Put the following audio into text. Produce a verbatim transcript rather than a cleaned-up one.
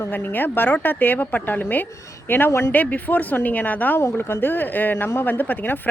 நீங்கள் பரோட்டா தேவைப்பட்டாலுமே, ஏன்னா one day before சொன்னீங்கன்னா தான் உங்களுக்கு வந்து நம்ம வந்து பார்த்திங்கன்னா.